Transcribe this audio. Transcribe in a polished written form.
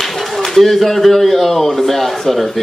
Is our very own Matt Sutterfield.